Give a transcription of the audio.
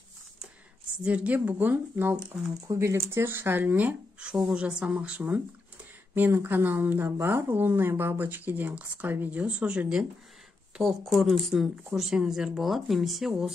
Сіздерге бүгін мынау көбелектер шәліне шолу жасамақшымын. Менің каналымда бар «Лунные бабочки» деген қысқа видео, сол жерден толық көрінісін көрсеңіздер болады немесе осы.